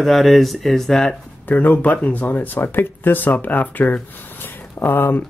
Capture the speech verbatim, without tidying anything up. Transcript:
That is, is that there are no buttons on it. So I picked this up after um,